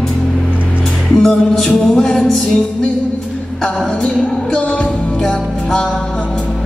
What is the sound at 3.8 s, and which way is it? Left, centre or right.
Music, centre.